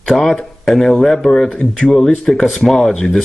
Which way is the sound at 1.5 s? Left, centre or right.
Left.